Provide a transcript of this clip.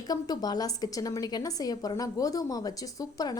Welcome to Bala's kitchen. நம்ம இன்றைக்கி என்ன செய்ய போகிறோம்னா, கோதுமை மாவு வச்சு சூப்பரான